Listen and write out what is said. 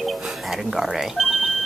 That Enguarde.